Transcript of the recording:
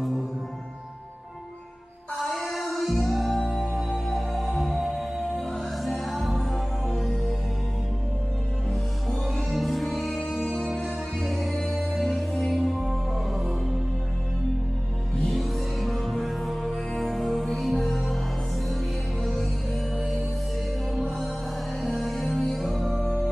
I am yours now and always. Wouldn't dream to be anything more. You take my breath away every night. Still can't believe it when you say you're mine. I am yours.